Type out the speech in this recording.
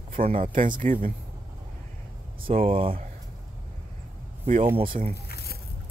From Thanksgiving. So we almost in.